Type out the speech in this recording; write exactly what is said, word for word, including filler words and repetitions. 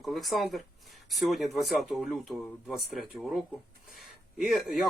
Олександр. Сьогодні двадцятого лютого двадцять третього року. І я